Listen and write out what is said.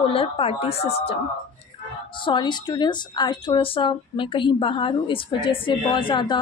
Polar party system. Sorry students, आज थोड़ा सा मैं कहीं बाहर हूँ, इस वजह से बहुत ज़्यादा।